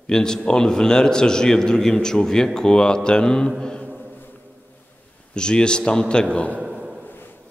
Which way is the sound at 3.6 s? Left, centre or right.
Centre.